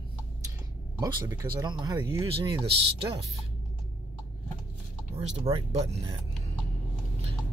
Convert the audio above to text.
Mostly because I don't know how to use any of the stuff. Where's the right button at?